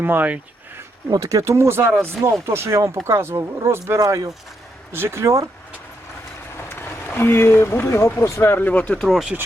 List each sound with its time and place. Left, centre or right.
0.0 s speech: right
1.1 s speech: right
4.0 s speech: right
4.9 s speech: right
6.7 s speech: left
9.0 s speech: centre